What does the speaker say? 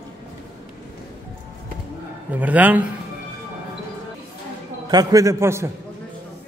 Dobar dan. Kako ide posao?